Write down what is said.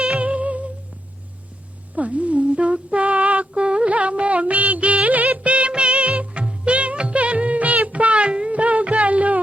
పండుటాకులము మిగిలితిమి, ఇంకెన్ని పండుగలు.